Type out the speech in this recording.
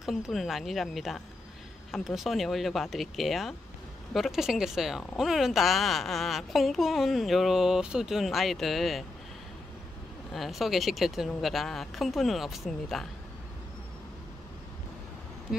큰 분은 아니랍니다. 한번 손에 올려봐 드릴게요. 이렇게 생겼어요. 오늘은 다 콩분 요 수준 아이들 소개시켜 주는 거라 큰 분은 없습니다.